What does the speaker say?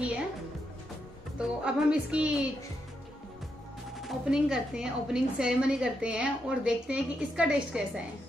है। तो अब हम इसकी ओपनिंग करते हैं, ओपनिंग सेरेमनी करते हैं और देखते हैं कि इसका टेस्ट कैसा है।